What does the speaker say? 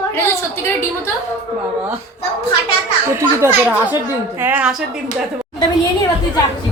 এটা যদি সত্যিকারের ডিম হতো? বাবা। ঠিকই তো আছে, হাঁসের ডিম তো। হ্যাঁ, হাঁসের ডিম তো। আমি নিয়ে নিই, এবার তুই যাচ্ছি।